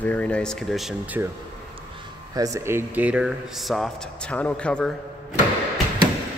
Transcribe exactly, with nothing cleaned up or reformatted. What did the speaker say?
Very nice condition too. Has a Gator soft tonneau cover.